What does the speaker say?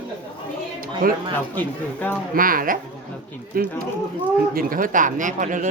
เรากินคือเก้า มาแล้ว เรากินคือเก้า กินก็เฮ้ยตามแน่พอเ